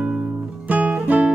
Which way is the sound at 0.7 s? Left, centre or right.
Right.